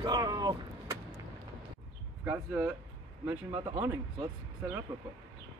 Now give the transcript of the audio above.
Go! Forgot to mention about the awning, so let's set it up real quick.